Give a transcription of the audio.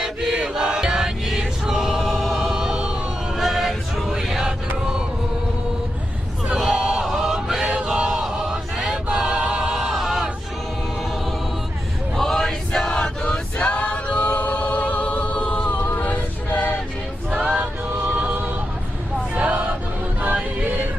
Біла я нічку, лечу я другу, свого милого не бачу. Ой, сяду, сяду, вишневім саду, сяду на.